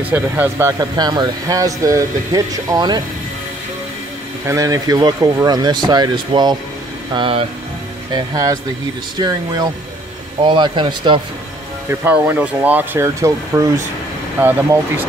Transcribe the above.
I said, it has backup camera. It has the hitch on it. And then if you look over on this side as well, it has the heated steering wheel, all that kind of stuff. Your power windows and locks, air tilt cruise, the multi.